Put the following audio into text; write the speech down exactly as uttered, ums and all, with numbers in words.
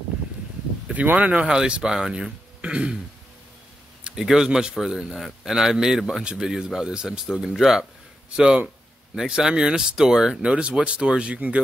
If you want to know how they spy on you, it goes much further than that. And I've made a bunch of videos about this I'm still gonna drop. So next time you're in a store, notice what stores you can go.